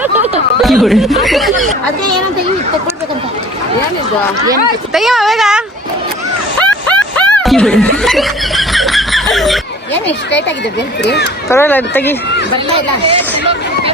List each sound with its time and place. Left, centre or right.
0.0 s snicker: centre
4.9 s speech: centre
6.6 s snicker: centre
11.0 s speech: left
11.4 s speech: centre